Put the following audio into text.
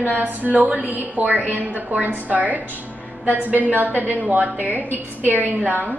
Gonna slowly pour in the cornstarch that's been melted in water. Keep stirring lang.